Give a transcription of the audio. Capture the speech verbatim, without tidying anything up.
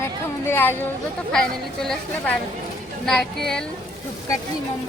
কামাখ্যা মন্দিরে আসবো তো ফাইনালি চলে আসলাম। আর নারকেল, ধূপকাঠি, মোমবাতি।